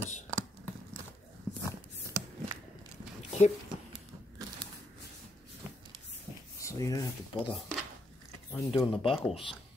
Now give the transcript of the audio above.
Kip. So you don't have to bother undoing the buckles.